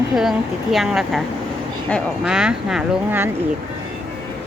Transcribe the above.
ครึ่งสิเที่ยงแล้วค่ะ ได้ออกมาหน้าโรงงานอีก